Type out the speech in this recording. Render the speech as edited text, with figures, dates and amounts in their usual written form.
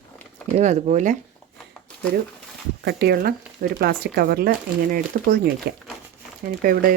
ഇതും അതുപോലെ ഒരു കട്ടിയുള്ള ഒരു പ്ലാസ്റ്റിക് കവറിൽ ഇങ്ങനെ എടുത്ത് പൊതിഞ്ഞ് വയ്ക്കാം. ഞാനിപ്പോൾ ഇവിടെ